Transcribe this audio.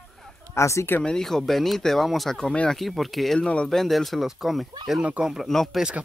Así que me dijo, venite, vamos a comer aquí, porque él no los vende, él se los come. Él no compra, no pesca.